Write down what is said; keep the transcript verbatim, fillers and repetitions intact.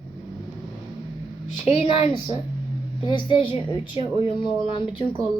Şeyin aynısı. PlayStation üçe uyumlu olan bütün kollar.